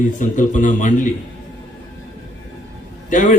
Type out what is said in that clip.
संकल्पना मांडली, त्यावेळेस.